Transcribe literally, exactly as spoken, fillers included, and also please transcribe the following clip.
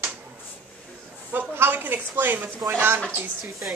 Well, how we can explain what's going on with these two things.